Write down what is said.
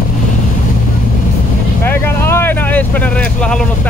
Meikän aina Espanjan reissulla halunnut.